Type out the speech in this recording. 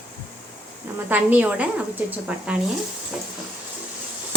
நம்ம தண்ணியோட அவிச்சு வச்ச பட்டாணியை சேர்த்துக்கலாம்.